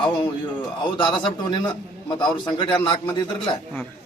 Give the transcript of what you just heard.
ಅವು ದಾದಾ ಸಾಹೇಬ್ ಟೋನಿನ ಮತ್ತು ಅವ್ರ ಸಂಕಟ ಯಾರು ನಾಲ್ಕು ಮಂದಿ ಇದ್ರಲ್ಲ.